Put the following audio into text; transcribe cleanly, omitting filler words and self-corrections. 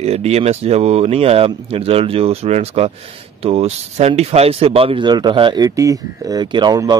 DMS जो है वो नहीं आया रिज़ल्ट जो स्टूडेंट्स का, तो 75 से अबव रिज़ल्ट रहा है, 80 के राउंड।